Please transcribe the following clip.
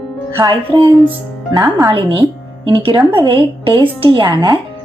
Hi friends, நான் மாலினி. இன்னைக்கு ரொம்பவே டேஸ்டியான